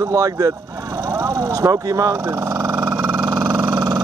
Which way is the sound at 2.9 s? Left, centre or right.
Right.